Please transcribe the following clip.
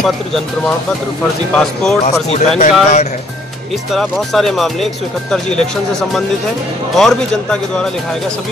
पत्र, जन्म प्रमाण पत्र, फर्जी पासपोर्ट, फर्जी पैन कार्ड है। इस तरह बहुत सारे मामले 171 जी इलेक्शन से संबंधित हैं और भी जनता के द्वारा लिखाए गए सभी।